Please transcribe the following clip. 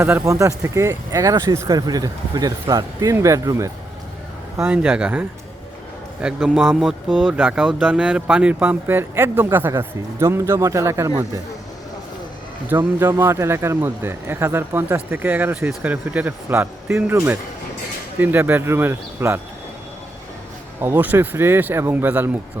1050 থেকে 1100 স্কোয়ার ফিটের ফ্ল্যাট, 3 বেডরুমের, ফাইন জায়গা। হ্যাঁ, একদম মোহাম্মদপুর ঢাকা উদ্যানের পানির পাম্পের একদম কাছাকাছি, জমজমাট এলাকার মধ্যে, জমজমাট এলাকার মধ্যে 1050 থেকে 1100 স্কোয়ার ফিটের ফ্ল্যাট, 3 রুমের, 3টা বেডরুমের ফ্ল্যাট, অবশ্যই ফ্রেশ এবং ভেজাল মুক্ত।